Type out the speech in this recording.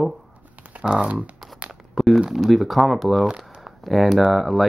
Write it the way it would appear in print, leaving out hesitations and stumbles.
Please leave a comment below and a like.